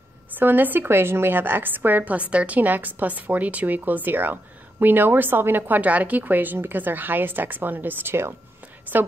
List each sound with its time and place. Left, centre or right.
0.4 s a woman's voice: right